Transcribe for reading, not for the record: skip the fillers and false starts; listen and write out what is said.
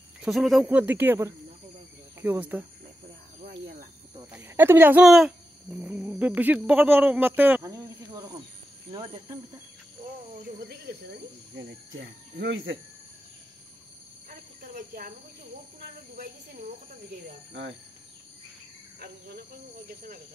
শ্বশুর মতো কোনার দিকে একবার কি অবস্থা? এ তুমি যাচ্ছ না, বেশি বকর বকর মারতে। পানি হয়ে গেছে ওরকম না দেখতাম কিতা। ও ওদিকে গেছে না? হয়েছে। আরে কুত্তার বাচ্চা, আমি কইছি ও কোনালে ডুবাই গেছে নি, ও কথা দিকে। হয়। আর ওখানে কোন গেছে না গেছে।